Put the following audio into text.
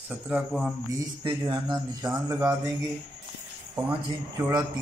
17 को हम 20 पे जो है ना निशान लगा देंगे। 5 इंच चौड़ा।